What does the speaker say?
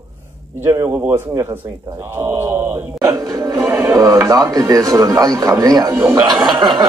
이재명 후보가 승리할 가능성이 있다. 이렇게. 나한테 대해서는 아직 감정이 안 좋은 거야.